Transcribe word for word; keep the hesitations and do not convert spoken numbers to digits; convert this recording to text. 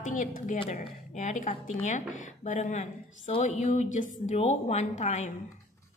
Cutting it together ya, di cuttingnya barengan. So you just draw one time.